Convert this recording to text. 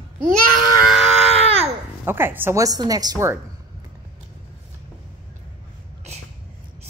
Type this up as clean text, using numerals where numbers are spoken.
No! Okay, so what's the next word?